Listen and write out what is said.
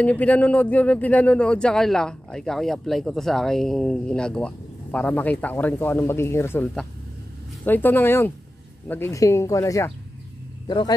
Yung pinanonood ko, yung pinanonood sa kanila, ay kaki-apply ko to sa aking ginagawa para makita ko rin kung anong magiging resulta. So ito na ngayon, nagiging ko na siya. Pero